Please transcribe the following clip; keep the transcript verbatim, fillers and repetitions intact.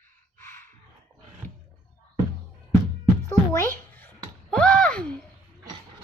สวย ว้าว